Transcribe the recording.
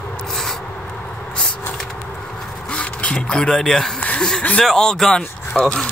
Okay, good idea. They're all gone. Oh.